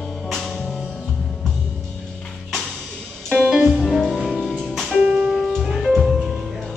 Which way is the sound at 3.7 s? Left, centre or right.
Centre.